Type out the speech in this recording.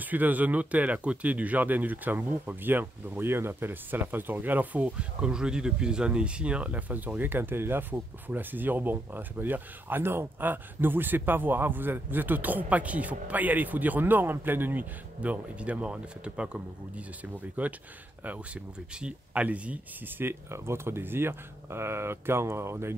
Je suis dans un hôtel à côté du jardin du Luxembourg, viens. Donc, vous voyez, on appelle ça la phase de regret. Alors, faut, comme je le dis depuis des années ici, hein, la phase de regret, quand elle est là, faut la saisir au bon. Hein. Ça veut pas dire, ah non, hein, ne vous laissez pas voir, hein, vous êtes trop acquis, il ne faut pas y aller, il faut dire non en pleine nuit. Non, évidemment, ne faites pas comme vous disent ces mauvais coachs ou ces mauvais psys. Allez-y si c'est votre désir. Quand on a une